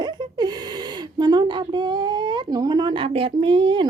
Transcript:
มานอนอาบแดด หนูมานอนอาบแดดแม่